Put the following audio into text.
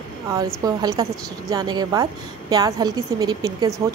और इसको हल्का सा छिट जाने के बाद प्याज हल्की सी मेरी पिंकिश हो।